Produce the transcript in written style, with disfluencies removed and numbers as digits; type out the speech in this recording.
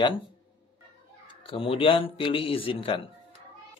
Kemudian pilih izinkan.